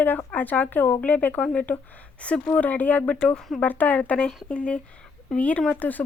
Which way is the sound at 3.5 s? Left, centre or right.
Left.